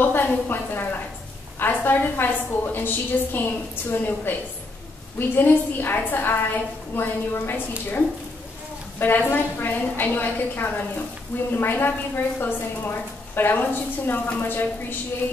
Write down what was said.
Both at new points in our lives. I started high school and she just came to a new place. We didn't see eye to eye when you were my teacher, but as my friend, I knew I could count on you. We might not be very close anymore, but I want you to know how much I appreciate.